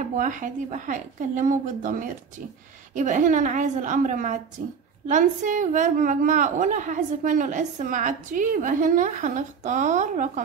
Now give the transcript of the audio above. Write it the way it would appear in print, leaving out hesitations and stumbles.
واحد، يبقى هكلمه بالضمير tu. يبقى هنا أنا عايز الأمر مع ال tu. Lancer verbe مجموعة أولى، هحذف منه ال s مع ال tu، يبقى هنا هنختار رقم.